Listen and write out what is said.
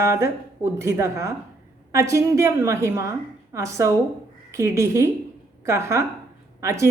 ഉദ്ധിതഃ Achintya Mahima അസൗ കിടിഃ കഹ.